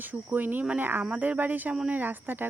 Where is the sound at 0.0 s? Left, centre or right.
Right.